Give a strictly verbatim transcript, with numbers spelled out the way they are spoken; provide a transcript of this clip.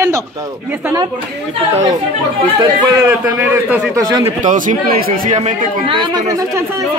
Y están a... Diputado, usted puede detener esta situación, diputado, simple y sencillamente contéstenos. Nada más denos chance de